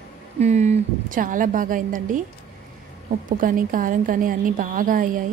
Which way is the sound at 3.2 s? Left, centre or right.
Right.